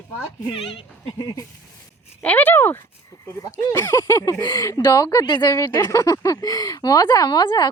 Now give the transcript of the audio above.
পাখি। এই বেটু। টুকটুকি পাখি। ডগ করতেছে বেটু। মজা মজা।